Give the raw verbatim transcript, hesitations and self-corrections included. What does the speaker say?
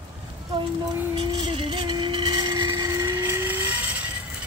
Doing, doing, do, do, do.